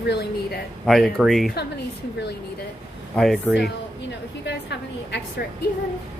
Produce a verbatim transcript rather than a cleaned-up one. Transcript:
Really need it. I agree. Companies who really need it. I agree. So, you know, if you guys have any extra, even